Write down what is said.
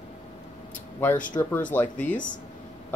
Wire strippers like these.